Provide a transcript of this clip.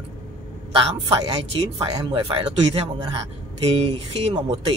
8 phẩy hay 9 phẩy hay 10 phẩy, nó tùy theo một ngân hàng. Thì khi mà 1 tỷ.